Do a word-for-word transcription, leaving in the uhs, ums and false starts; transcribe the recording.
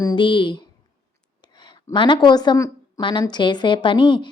మన కోసం మనం చేసే పని.